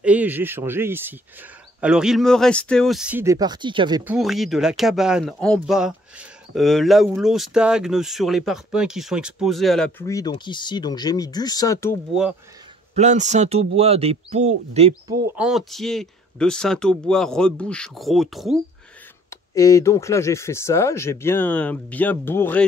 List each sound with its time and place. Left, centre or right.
0.0 s speech: centre
4.0 s speech: centre
12.1 s speech: centre
12.9 s speech: right
15.2 s speech: centre
19.5 s speech: centre